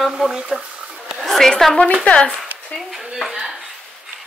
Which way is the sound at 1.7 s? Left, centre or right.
Left.